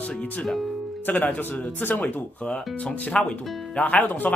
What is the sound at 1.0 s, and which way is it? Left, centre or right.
Speech, left.